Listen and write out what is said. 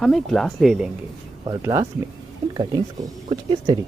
हम एक ग्लास ले लेंगे और ग्लास में इन कटिंग्स को कुछ इस तरीके।